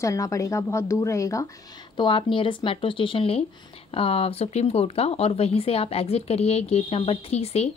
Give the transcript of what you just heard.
चलना पड़ेगा, बहुत दूर रहेगा। तो आप nearest metro station लें सुप्रीम कोर्ट का और वहीं से आप एग्ज़िट करिए गेट नंबर 3 से।